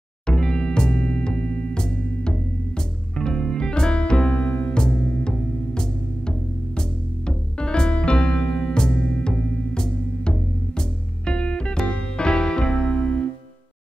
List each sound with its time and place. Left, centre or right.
0.3 s music: centre
7.2 s music: left